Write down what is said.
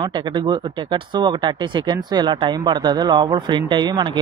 Tickets ఒక 30 seconds ఇలా time పడుతుంది. లోపల ప్రింట్ అయ్యి మనకి.